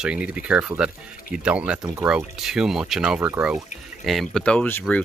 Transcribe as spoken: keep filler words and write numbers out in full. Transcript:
So you need to be careful that you don't let them grow too much and overgrow. Um, but those roots